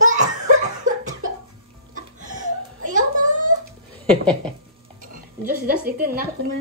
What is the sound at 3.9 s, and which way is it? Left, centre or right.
Speech, centre.